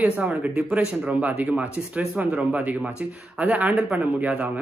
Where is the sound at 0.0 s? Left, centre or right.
Right.